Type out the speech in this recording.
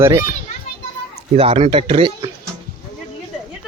ರೀ. ಇದು ಆರನೇ ಟ್ರ್ಯಾಕ್ಟರ್ ರೀ.